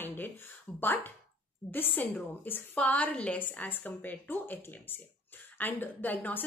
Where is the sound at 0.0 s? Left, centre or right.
Left.